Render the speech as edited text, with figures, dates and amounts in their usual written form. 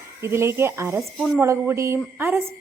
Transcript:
ഇതിലേക്ക് അര സ്പൂൺ മുളക് പൊടിയും അര